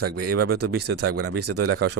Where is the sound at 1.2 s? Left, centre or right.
Right.